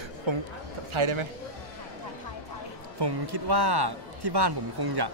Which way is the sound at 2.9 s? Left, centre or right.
Right.